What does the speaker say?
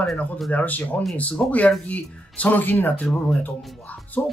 れなことであるし、本人すごくやる気、その気になってる部分やと思うわ。そう。